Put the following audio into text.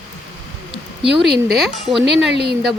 ಇವ್ರ ಹಿಂದೆ ಹೊನ್ನೇನಹಳ್ಳಿಯಿಂದ.